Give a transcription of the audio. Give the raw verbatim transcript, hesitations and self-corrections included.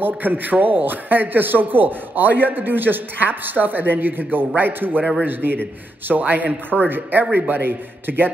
Control. It's just so cool. All you have to do is just tap stuff and then you can go right to whatever is needed. So I encourage everybody to get